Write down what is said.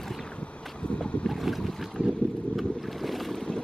(no speech)